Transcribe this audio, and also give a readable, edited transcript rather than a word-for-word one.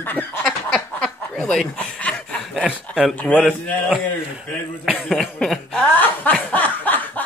Really? And what if Imagine that, I got her in bed with her.